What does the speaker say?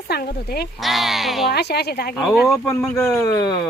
सांगत होते की बुवा असे असे दागिने. अहो पण मग.